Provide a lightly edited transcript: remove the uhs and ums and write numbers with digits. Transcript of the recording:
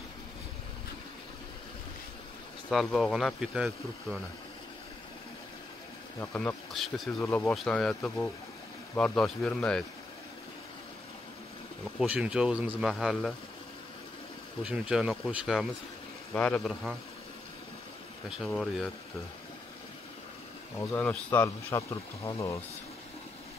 Stolba og'nab ketayotib turibdi mana. Yaqinda qishki sezonlar boshlanyapti, bu bardosh bermaydi. Qo'shimcha o'zimiz mahalla qo'shimchani qo'shganmiz, baribir ham tashlab yuboryapti. Hozir ana shu stolba ushlab turibdi xolos.